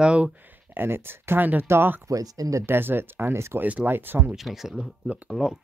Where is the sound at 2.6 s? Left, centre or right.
Right.